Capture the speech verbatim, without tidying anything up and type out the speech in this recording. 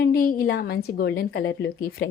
అండి, ఇలా మంచి గోల్డెన్ కలర్లోకి ఫ్రై.